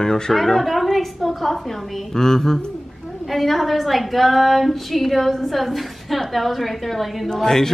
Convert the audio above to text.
On your shirt, I know, Dominic spilled coffee on me. And you know how there's like gum, Cheetos and stuff? That was right there, like in the last.